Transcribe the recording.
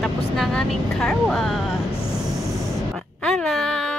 Tapos na ang aming car wash. Paalam!